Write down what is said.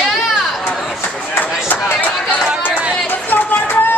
Yeah. There you go, Margaret. Let's go, Margaret.